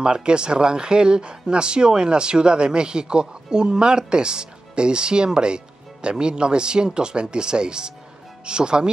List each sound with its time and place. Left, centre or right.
0.0 s speech: right